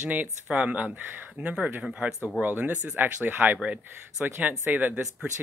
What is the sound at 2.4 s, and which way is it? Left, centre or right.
Speech, right.